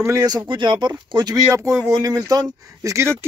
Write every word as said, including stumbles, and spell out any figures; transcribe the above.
Normally है सब कुछ यहाँ पर, कुछ भी आपको वो नहीं मिलता। इसकी जो।